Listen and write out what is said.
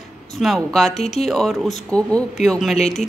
उसमें उगाती थी और उसको वो उपयोग में लेती।